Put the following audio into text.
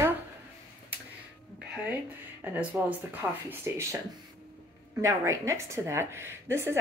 Okay, and as well as the coffee station. Now, right next to that, this is